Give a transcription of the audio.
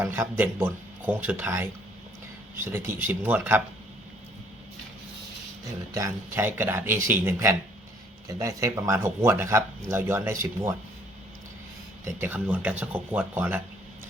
กันครับเด่นบนโค้งสุดท้าย สถิติ 10 งวดครับ แต่อาจารย์ใช้กระดาษ A4 1 แผ่น จะได้ใช้ประมาณ 6 งวดนะครับ เราย้อนได้ 10 งวด แต่จะคำนวณกันสัก 6 งวดพอแล้ว